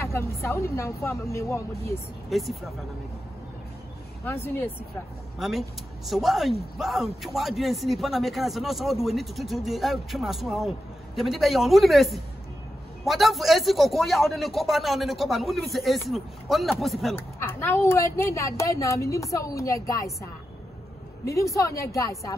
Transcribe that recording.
Aka misa wonim namfo a mewɔ ɔmo de esi. Esi frafra na meka. Wanso ne esi frafra. Maame, sɛ woantwe w'adwene nsi nipa na meka sɛ na ɔsɛ wode w'ani tototo de ɛtwe m'aso a ɔho deɛ mede bɛyɛ ɔno wonim esi. Wadamfo esi kɔkɔɔ yi a ɔde ne kɔba na ɔde ne kɔba no, wonim sɛ esi no ɔno na posi pɛ no. Ah, na wo ne na dɛn na menim sɛ wonyɛ guy saa. Menim sɛ wonyɛ guy saa.